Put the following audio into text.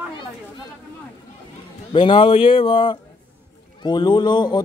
Venado lleva. Pululo.